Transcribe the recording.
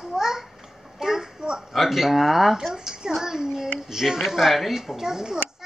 OK. Bon. J'ai préparé pour vous.